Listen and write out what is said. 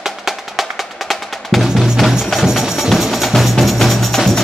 (no speech)